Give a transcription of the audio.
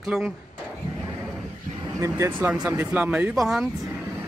Nimmt jetzt langsam die Flamme überhand.